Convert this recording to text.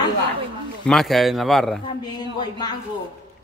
Más que en la barra. También en Guaymango.